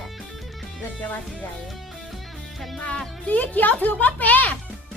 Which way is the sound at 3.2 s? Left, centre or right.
Left.